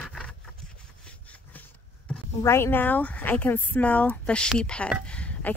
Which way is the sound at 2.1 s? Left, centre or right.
Centre.